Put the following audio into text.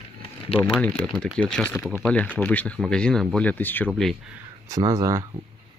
Был маленький, вот мы такие вот часто покупали в обычных магазинах, более 1000 рублей. Цена за